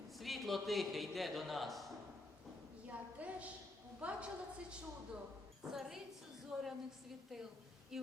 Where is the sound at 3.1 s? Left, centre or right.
Centre.